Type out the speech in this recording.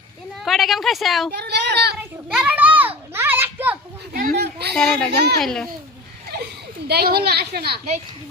কয়টা game খাইছাও? 13টা game খাইলো। আসো না।